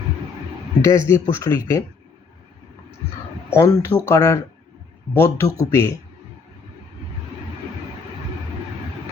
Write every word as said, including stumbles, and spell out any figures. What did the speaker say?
Dash দিয়ে প্রশ্ন লিখবে, অন্ধকারার বদ্ধ কূপে।